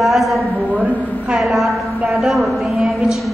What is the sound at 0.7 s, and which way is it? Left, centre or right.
Speech, right.